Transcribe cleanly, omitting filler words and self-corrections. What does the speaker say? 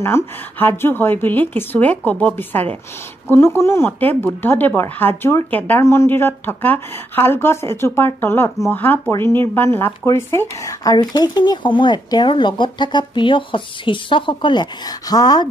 নাম হাজো হয় বুলি কিছুৱে ক'ব বিচাৰে। কোনো কোনো মতে বুদ্ধদেৱৰ হাজোৰ কেদাৰ মন্দিৰত থকা শালগছ এজোপাৰ তলত মহাপৰিনিৰ্বাণ লাভ কৰিছিল আৰু সেইখিনি সময়ত তেওঁৰ লগত থকা প্ৰিয় শিষ্যসকলে হা।